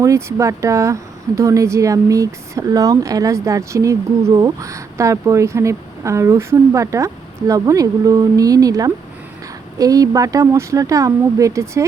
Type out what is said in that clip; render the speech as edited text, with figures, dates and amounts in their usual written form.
মরিচ বাটা, ধনে জিরা মিক্স, লং এলাচ দারচিনি গুঁড়ো, তারপর এখানে রসুন বাটা, লবণ, এগুলো নিয়ে নিলাম। এই বাটা মশলাটা আম্মু বেটেছে।